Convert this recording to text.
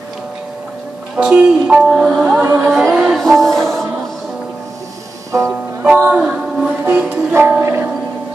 Κοίτα εγώ, αν μου επιτρέπεις.